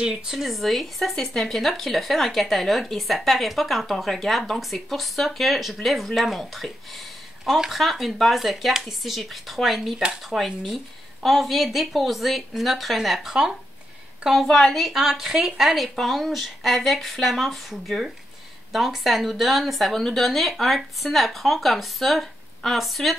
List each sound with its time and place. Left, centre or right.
0.0 s speech: centre
0.4 s speech: centre
14.5 s a woman's voice: centre
14.8 s speech: centre